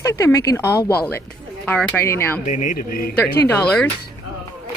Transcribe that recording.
It's like they're making all wallet RFID now. They need to be. $13.